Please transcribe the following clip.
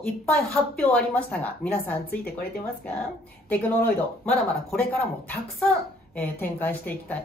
いっぱい発表ありましたが、皆さんついてこれてますか？テクノロイド、まだまだこれからもたくさん、展開していきたい。